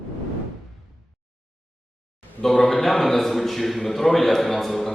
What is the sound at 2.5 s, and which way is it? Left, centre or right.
Speech, left.